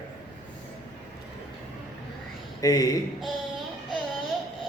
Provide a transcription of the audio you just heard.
A. A. A.